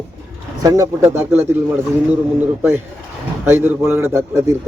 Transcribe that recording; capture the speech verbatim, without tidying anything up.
ಸಣ್ಣ ಪುಟ್ಟ ದಾಖಲಾತಿಗಳು ಮಾಡಿಸೋದು ಇನ್ನೂರು ಮುನ್ನೂರು ರೂಪಾಯಿ, ಐನೂರು ರೂಪಾಯಿ ಒಳಗಡೆ ದಾಖಲಾತಿ ಇರ್ತವೆ.